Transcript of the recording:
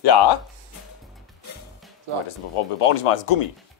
Ja. So. Wir brauchen nicht mal das Gummi.